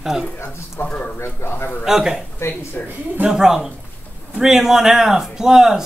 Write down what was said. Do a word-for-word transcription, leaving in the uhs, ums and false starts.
Oh. I'll just borrow it real quick. I'll have it right. Okay. Thank you, sir. No problem. Three and one half plus.